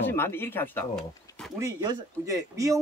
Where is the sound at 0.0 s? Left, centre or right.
Centre.